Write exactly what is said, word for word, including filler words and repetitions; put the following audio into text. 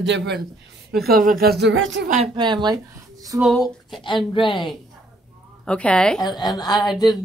Difference because because the rest of my family smoked and drank. Okay. And, and I didn't.